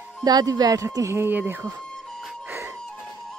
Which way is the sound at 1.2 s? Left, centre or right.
Right.